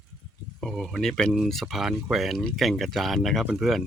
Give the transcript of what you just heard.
โอ้โหนี่เป็นสะพานแขวนแก่งกระจานนะครับเพื่อนๆ